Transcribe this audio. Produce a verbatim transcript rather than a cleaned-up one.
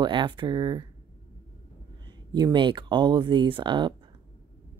After you make all of these up,